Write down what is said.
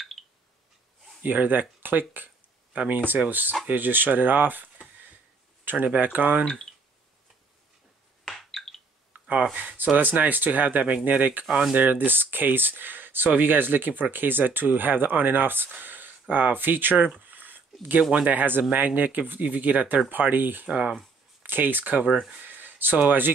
You heard that click. That means it just shut it off. Turn it back on. Off. So that's nice to have that magnetic on there in this case. So if you guys are looking for a case that to have the on and off feature, get one that has a magnet if you get a third party case cover. So as you